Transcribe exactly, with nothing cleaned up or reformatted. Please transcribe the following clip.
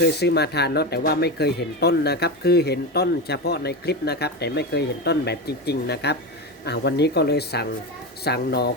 ยซื้อมาทานเนาะแต่ว่าไม่เคยเห็นต้นนะครับ คือเห็นต้นเฉพาะในคลิปนะครับ แต่ไม่เคยเห็นต้นแบบจริง ๆ นะครับอ่าวันนี้ก็เลยสั่งสั่งหน่อ